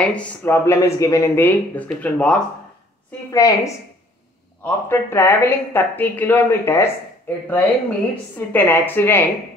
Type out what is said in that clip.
Friends, problem is given in the description box. See friends, after traveling 30 kilometers, a train meets with an accident.